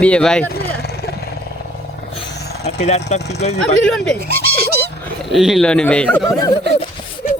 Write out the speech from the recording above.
બે ભાઈ. આખી રાત તકતી કરી. લીલો ને બે.